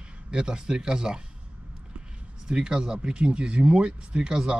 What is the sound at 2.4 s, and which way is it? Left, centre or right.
Speech, right.